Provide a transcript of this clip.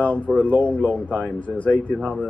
Around for a long, long time, since 1800.